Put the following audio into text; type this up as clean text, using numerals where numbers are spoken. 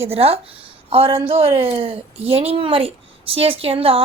எதிராக அவர் வந்து ஒரு எனிமி மாதிரி. சிஎஸ்கே வந்து.